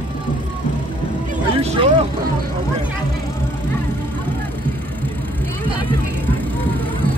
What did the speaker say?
Are you sure? Okay.